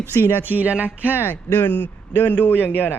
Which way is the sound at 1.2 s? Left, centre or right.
Left.